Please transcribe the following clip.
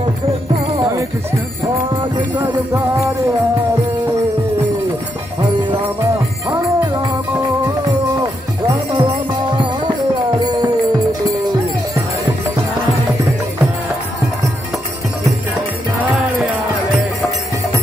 Krishna, Hare Krishna, Krishna Krishna, Hare Hare, Hare Rama, Hare Rama, Rama Rama, Hare Hare. Hare Hare.